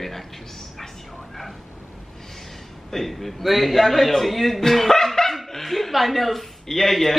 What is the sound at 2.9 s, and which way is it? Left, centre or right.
A man's voice, centre.